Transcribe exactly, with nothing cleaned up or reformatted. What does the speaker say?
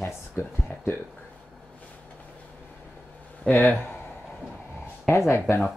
Köthetők. Ezekben a